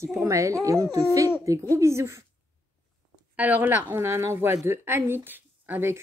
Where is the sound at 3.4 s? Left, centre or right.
Right.